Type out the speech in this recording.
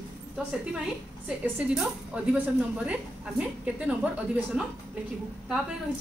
ତ ସେଥିପାଇଁ ସେ ଏସ୍ଏଜିର ଅଧିବେଶନ ନମ୍ବରରେ ଆମେ କେତେ ନମ୍ବର ଅଧିବେଶନ ଲେଖିବୁ। ତାପରେ ରହିଛି।